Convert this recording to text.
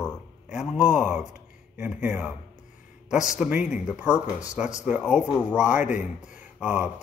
and loved in Him. That's the meaning, the purpose. That's the overriding